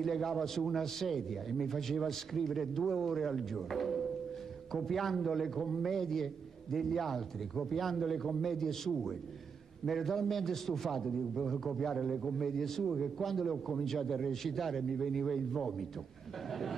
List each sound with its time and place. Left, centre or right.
0.0 s a man's voice: centre